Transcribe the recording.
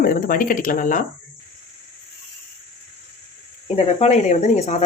இதை வந்து வடிகட்டிக்கலாம் நல்லா. இந்த வெப்பாலை இலையை வந்து நீங்கள் சாதாரண